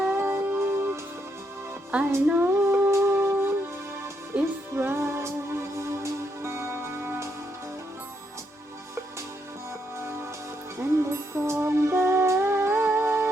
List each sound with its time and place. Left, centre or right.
0.0 s music: right
1.9 s speech: centre
2.4 s music: right
2.9 s wind instrument: right
4.3 s music: centre
4.8 s music: right
10.8 s music: right